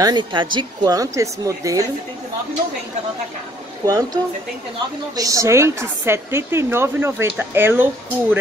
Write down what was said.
Anne, tá de quanto esse modelo? R$ 79,90 no atacado. Quanto? R$ 79,90. Gente, R$ 79,90. É loucura.